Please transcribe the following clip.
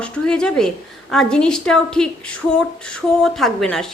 নষ্ট হয়ে যাবে, আর জিনিসটাও ঠিক শো থাকবে না।